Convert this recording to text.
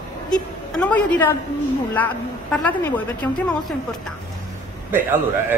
Non voglio dire nulla, parlatene voi perché è un tema molto importante. Beh, allora,